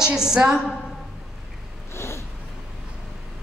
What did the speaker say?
Са.